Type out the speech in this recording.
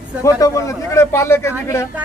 खोटं बोलणं, तिकडे पालक आहे तिकडे.